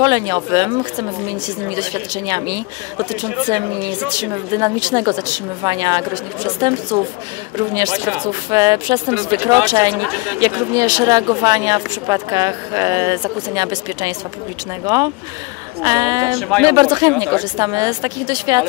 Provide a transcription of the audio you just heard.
Szkoleniowym. Chcemy wymienić się z nimi doświadczeniami dotyczącymi dynamicznego zatrzymywania groźnych przestępców, również sprawców przestępstw, wykroczeń, jak również reagowania w przypadkach zakłócenia bezpieczeństwa publicznego. My bardzo chętnie korzystamy z takich doświadczeń.